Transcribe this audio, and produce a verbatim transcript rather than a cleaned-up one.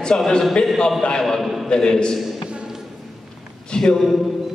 So there's a bit of dialogue that is, kill.